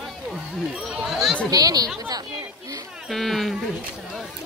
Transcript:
It's Manny without hair.